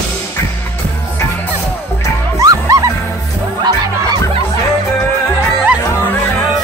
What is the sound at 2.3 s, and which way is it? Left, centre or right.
Music, right.